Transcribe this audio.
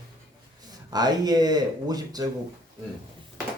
i의 50제곱.